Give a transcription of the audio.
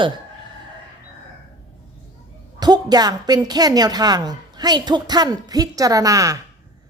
ทุกอย่างเป็นแค่แนวทางให้ทุกท่านพิจารณา